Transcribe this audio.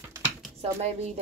So maybe